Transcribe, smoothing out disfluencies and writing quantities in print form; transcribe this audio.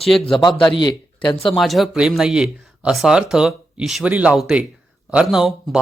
एक जबाबदारी आहे, त्यांचं माझ्यावर प्रेम नाहीये असा अर्थ ईश्वरी लावते. अर्णव.